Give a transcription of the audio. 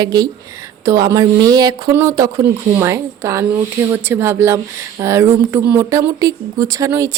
আগেই। তো আমার মেয়ে এখনও তখন ঘুমায়। তো আমি উঠে হচ্ছে ভাবলাম রুম টুম মোটামুটি গুছানোই।